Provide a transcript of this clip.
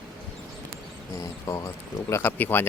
พอลุกแล้วครับพี่ควาน